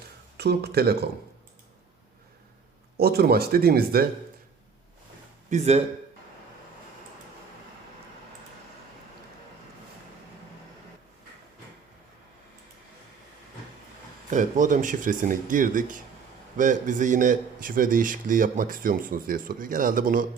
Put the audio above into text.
Türk Telekom. Oturum aç dediğimizde bize evet, modem şifresini girdik ve bize yine şifre değişikliği yapmak istiyor musunuz diye soruyor. Genelde bunu